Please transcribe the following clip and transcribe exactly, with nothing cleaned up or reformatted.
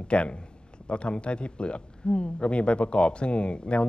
แก่น เราทำได้ที่เปลือก เรามีใบประกอบซึ่งแนว